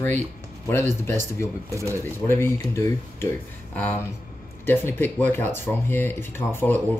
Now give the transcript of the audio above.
Whatever's the best of your abilities, whatever you can do, do. Definitely pick workouts from here. If you can't follow all of